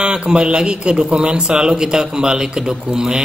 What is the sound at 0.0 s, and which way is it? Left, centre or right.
A man's voice, centre.